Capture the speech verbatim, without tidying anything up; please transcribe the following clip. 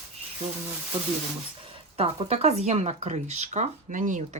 Що в ньому, подивимось. Так, отака з'ємна кришка. На ній отака.